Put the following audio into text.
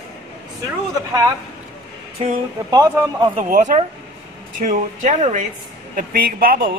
Through the pipe to the bottom of the water to generate the big bubbles.